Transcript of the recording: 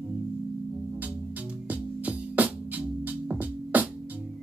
(no speech)